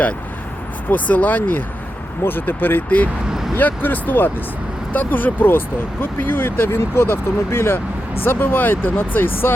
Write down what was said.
В посиланні можете перейти. Як користуватись? Та дуже просто. Копіюєте VIN-код автомобіля, забиваєте на цей сайт.